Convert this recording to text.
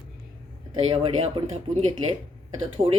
आता या वड्या आपण थापून घेतल्या आहेत. आता थोडे.